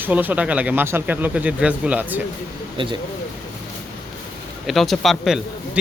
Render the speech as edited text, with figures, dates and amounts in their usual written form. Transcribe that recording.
1600 টাকা লাগে। মাশাল ক্যাটালগের যে ড্রেসগুলো আছে, এই যে এটা হচ্ছে পার্পেল।